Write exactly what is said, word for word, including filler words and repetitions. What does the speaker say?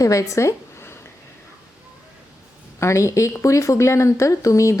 ठेवायचं आहे. आणि एक पुरी फुगल्यानंतर तुम्ही.